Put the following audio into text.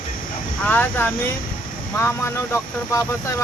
आज आम्ही महामानव डॉक्टर बाबासाहेब.